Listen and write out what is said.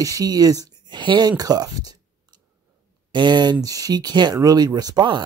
She is handcuffed and she can't really respond.